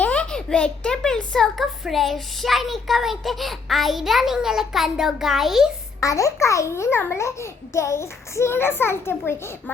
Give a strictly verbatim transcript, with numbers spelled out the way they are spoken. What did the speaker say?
Vegetables ഒക്കെ fresh ആയി നിൽക്കാൻ വേണ്ടി ഐഡ നിങ്ങൾ കണ്ടോ ഗൈസ്? അത് കഴിഞ്ഞ് നമ്മൾ ഡേറ്റ്സിന്റെ സ്ഥലത്ത് പോയി.